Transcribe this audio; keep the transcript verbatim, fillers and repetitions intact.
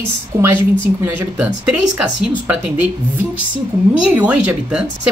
Com mais de vinte e cinco milhões de habitantes. Três cassinos para atender vinte e cinco milhões de habitantes? Isso é